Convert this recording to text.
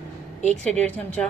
1 से 1.5 चमचा।